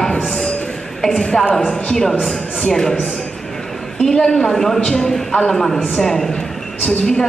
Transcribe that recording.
Excitados giros ciegos. Hilan la noche al amanecer, sus vidas.